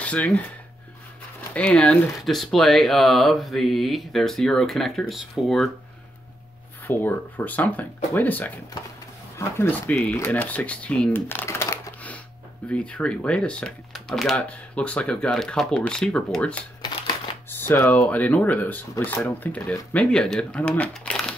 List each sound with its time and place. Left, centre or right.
0.0 s a sound: centre
1.5 s speech: centre
2.2 s speech: centre
6.9 s speech: left
9.4 s speech: left
9.9 s speech: centre
11.1 s shuffling cards: left
12.6 s speech: centre
13.9 s typing: centre
14.8 s speech: centre
17.5 s a sound: left
17.9 s speech: centre